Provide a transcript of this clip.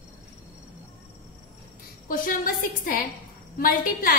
Question number 6 है, multiply.